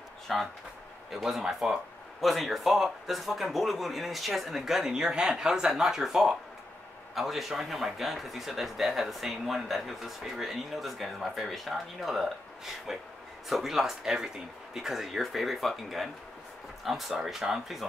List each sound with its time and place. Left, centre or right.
0.3 s speech: centre
13.5 s speech: centre
17.1 s speech: centre